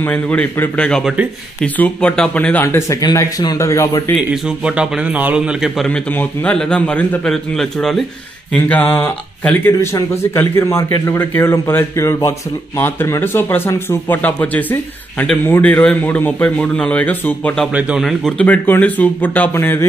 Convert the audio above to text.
అయింది కూడా ఇప్పుడిప్పుడే కాబట్టి ఈ సూపర్ టాప్ అనేది అంటే సెకండ్ యాక్షన్ ఉంటుంది కాబట్టి ఈ సూపర్ టాప్ అనేది 400కే పరిమితం అవుతుందా లేదా మరింత పెరుగుతుందా చూడాలి. ఇంకా కలికిరి విషయానికి వస్తే కలికిరి మార్కెట్లో కూడా కేవలం 15 కిలోల బాక్స్ మాత్రమే ఉంటుంది. సో ప్రస్తుతానికి సూపర్ టాప్ వచ్చేసి అంటే 320, 330, 340గా సూపర్ టాప్లు అయితే ఉన్నాయండి. గుర్తుపెట్టుకోండి, సూపర్ టాప్ అనేది.